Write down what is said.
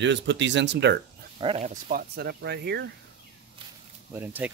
Do is put these in some dirt. All right, I have a spot set up right here. Go ahead and take